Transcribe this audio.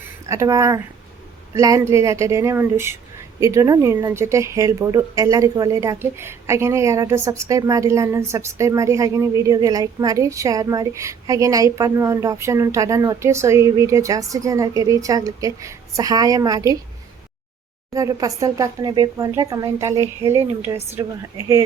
ಅಥವಾ land related ಏನೇ ಒಂದು ಇಶ್ಯೂ ಇದ್ರೂ ನೀವು ನನ್ನ ಜೊತೆ ಹೇಳ್ಬೋದು. ಎಲ್ಲರಿಗೂ ಒಳ್ಳೆಯದಾಗಲಿ. ಹಾಗೆಯೇ ಯಾರಾದರೂ ಸಬ್ಸ್ಕ್ರೈಬ್ ಮಾಡಿಲ್ಲ ಅನ್ನೋದು ಸಬ್ಸ್ಕ್ರೈಬ್ ಮಾಡಿ. ಹಾಗೆಯೇ ವೀಡಿಯೋಗೆ ಲೈಕ್ ಮಾಡಿ, ಶೇರ್ ಮಾಡಿ. ಹಾಗೆಯೇ ಹೈಪ್ ಅನ್ನುವ ಒಂದು ಆಪ್ಷನ್ ಉಂಟು, ಅದನ್ನು ಒತ್ತಿ. ಸೊ ಈ ವಿಡಿಯೋ ಜಾಸ್ತಿ ಜನಕ್ಕೆ ರೀಚ್ ಆಗಲಿಕ್ಕೆ ಸಹಾಯ ಮಾಡಿ. ಯಾರಾದರೂ ಪರ್ಸ್ನಲ್ ಪ್ರಾರ್ಥನೆ ಬೇಕು ಅಂದರೆ ಕಮೆಂಟಲ್ಲಿ ಹೇಳಿ, ನಿಮ್ಮದು ಹೆಸರು ಹೇಳಿ.